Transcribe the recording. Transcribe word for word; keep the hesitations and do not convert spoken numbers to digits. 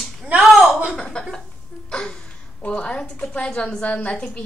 No! Well, I don't think the plans are on this island. I think we